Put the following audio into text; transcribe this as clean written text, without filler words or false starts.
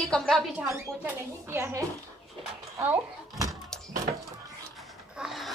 ये कमरा भी झाड़ू पोछा नहीं किया है। आओ।